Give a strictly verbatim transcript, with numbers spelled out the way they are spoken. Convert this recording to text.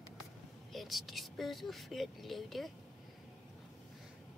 Advanced Disposal front loader.